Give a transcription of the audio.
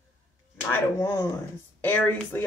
Knight of Wands. Aries, Leo,